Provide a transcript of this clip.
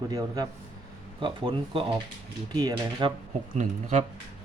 ตัวเดียวนะครับ ก็ผลก็ออกอยู่ที่อะไรนะครับ61นะครับ